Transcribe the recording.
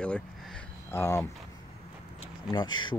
Trailer. I'm not sure.